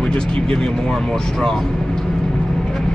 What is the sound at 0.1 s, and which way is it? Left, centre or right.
Speech, left.